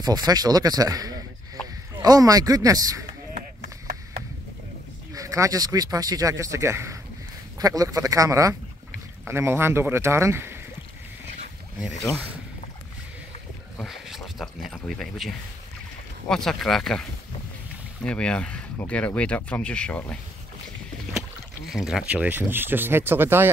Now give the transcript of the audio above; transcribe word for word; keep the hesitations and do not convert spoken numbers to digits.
Full fish though, look at it. Oh my goodness. Can I just squeeze past you, Jack, just to get a quick look for the camera, and then we'll hand over to Darren. There we go. Oh, just lift that net up a wee bit, would you? What a cracker. There we are. We'll get it weighed up from just shortly. Congratulations. Just head to the diet.